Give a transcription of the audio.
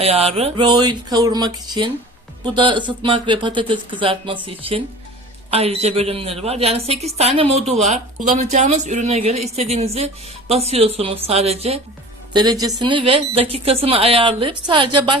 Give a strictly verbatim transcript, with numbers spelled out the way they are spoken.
Ayarı, broil kavurmak için, bu da ısıtmak ve patates kızartması için ayrıca bölümleri var. Yani sekiz tane modu var. Kullanacağınız ürüne göre istediğinizi basıyorsunuz sadece. Derecesini ve dakikasını ayarlayıp sadece baş